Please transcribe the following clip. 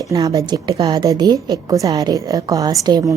నా బడ్జెట్ కాదు అది, ఎక్కువ శారీ కాస్ట్ ఏమి.